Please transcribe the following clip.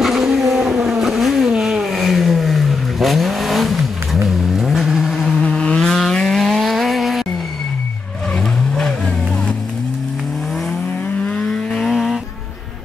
(no speech)